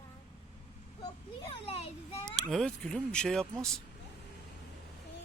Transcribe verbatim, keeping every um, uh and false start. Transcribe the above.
Kokluyorlar bize. Evet gülüm, bir şey yapmaz.